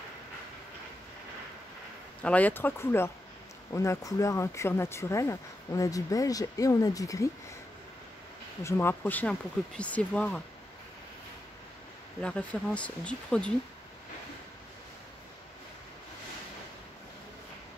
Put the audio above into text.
Alors il y a trois couleurs. On a couleur un cuir naturel, on a du beige et on a du gris. Je vais me rapprocher pour que vous puissiez voir la référence du produit.